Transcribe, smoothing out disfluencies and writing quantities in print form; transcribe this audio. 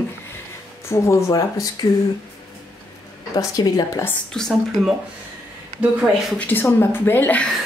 Pour voilà, parce qu'il y avait de la place, tout simplement. Donc ouais, il faut que je descende ma poubelle.